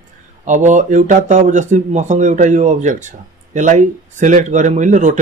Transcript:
अब एउटा त अब जस्तै मसँग एउटा यो अब्जेक्ट छ, यसलाई सेलेक्ट गरेँ मैले, रोटेट।